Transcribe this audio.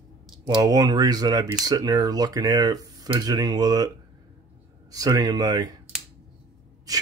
Well, one reason I'd be sitting there looking at it, fidgeting with it, sitting in my